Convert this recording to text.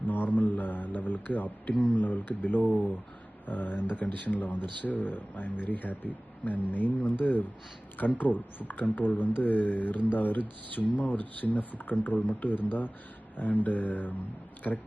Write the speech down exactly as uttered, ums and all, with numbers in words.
Normal லெவலுக்கு, optimum லெவலுக்கு below இந்த கண்டிஷனில் வந்துருச்சு. I am very happy. And main வந்து control, food control வந்து இருந்தால், வெறும் சும்மா ஒரு சின்ன ஃபுட் கண்ட்ரோல் மட்டும் இருந்தால் அண்டு கரெக்ட்.